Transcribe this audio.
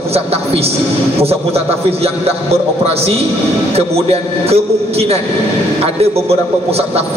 Pusat tahfiz, pusat-pusat tahfiz yang dah beroperasi. Kemudian kemungkinan ada beberapa pusat tahfiz.